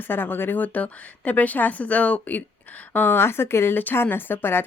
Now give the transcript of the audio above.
पसारा वगैरे होतं, त्यापेक्षा असंच असं केलेलं छान असतं परात.